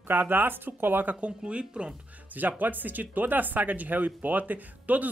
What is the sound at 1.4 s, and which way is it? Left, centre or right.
Speech, right.